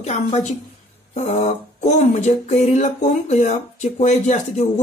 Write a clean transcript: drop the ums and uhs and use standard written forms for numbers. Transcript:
की आंबाची कोंब म्हणजे कैरीला कोंब जे कोय जे असते ते.